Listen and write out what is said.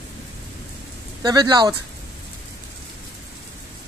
Der wird laut.